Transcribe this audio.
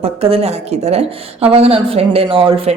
ಪಕ್ಕದಲ್ಲೇ ಹಾಕಿದ್ದಾರೆ. ಆವಾಗ ನನ್ನ ಫ್ರೆಂಡ್ ಏನೋ ಅವಳ ಫ್ರೆಂಡ್.